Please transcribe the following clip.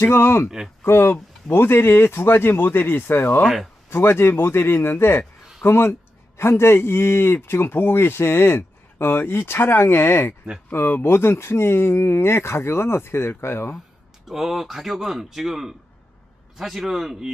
지금 예. 그 모델이 두 가지 모델이 있어요. 네. 두 가지 모델이 있는데 그러면 현재 이 지금 보고 계신 이 차량의 네. 모든 튜닝의 가격은 어떻게 될까요? 가격은 지금 사실은.